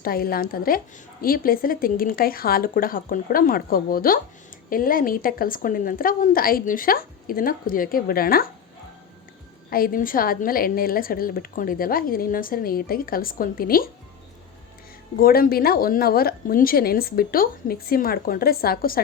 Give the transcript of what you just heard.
ಇಲ್ಲ ಅಂತಂದರೆ ಈ ಪ್ಲೇಸಲ್ಲಿ ತೆಂಗಿನಕಾಯಿ ಹಾಲು ಕೂಡ ಹಾಕ್ಕೊಂಡು ಕೂಡ ಮಾಡ್ಕೋಬೋದು. ಎಲ್ಲ ನೀಟಾಗಿ ಕಲಿಸ್ಕೊಂಡಿದ ನಂತರ ಒಂದು 5 ನಿಮಿಷ ಇದನ್ನು ಕುದಿಯೋಕ್ಕೆ ಬಿಡೋಣ. 5 ನಿಮಿಷ ಆದಮೇಲೆ ಎಣ್ಣೆ ಎಲ್ಲ ಸೈಡಲ್ಲಿ ಬಿಟ್ಕೊಂಡಿದ್ದಲ್ವ, ಇದನ್ನು ಇನ್ನೊಂದ್ಸರಿ ನೀಟಾಗಿ ಕಲಿಸ್ಕೊತೀನಿ. ಗೋಡಂಬಿನ 1 ಅವರ್ ಮುಂಚೆ ನೆನೆಸ್ಬಿಟ್ಟು ಮಿಕ್ಸಿ ಮಾಡಿಕೊಂಡ್ರೆ ಸಾಕು.